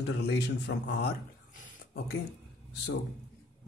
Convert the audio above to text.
A relation from R. Okay, so.